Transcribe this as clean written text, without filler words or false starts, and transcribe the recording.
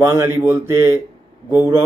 বাঙালি বলতে গৌরব।